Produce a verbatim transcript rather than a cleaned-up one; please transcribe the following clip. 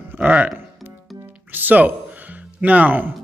All right. So now.